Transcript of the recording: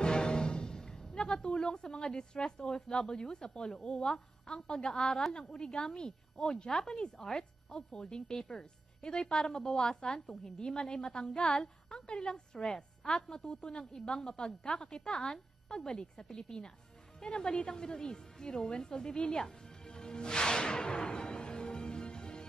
Nakatulong sa mga distressed OFW sa Polo OWWA ang pag-aaral ng origami o Japanese Arts of Folding Papers. Ito ay para mabawasan kung hindi man ay matanggal ang kanilang stress at matuto ng ibang mapagkakakitaan pagbalik sa Pilipinas. Yan ang Balitang Middle East ni Rowen Soldevilla.